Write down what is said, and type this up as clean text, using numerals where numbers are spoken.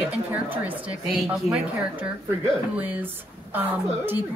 And characteristic of my character, Pretty good. Who is deeply.